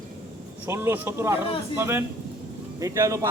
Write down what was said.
16, 17, 18 দুধ পাবেন। এটা হলো।